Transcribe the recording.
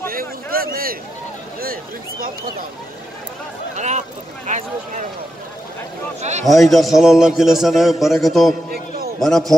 Hayda halollab kelasan, baraka top. Mana.